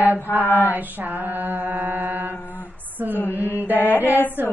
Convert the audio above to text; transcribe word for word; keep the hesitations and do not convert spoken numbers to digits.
भाषा सुंदर।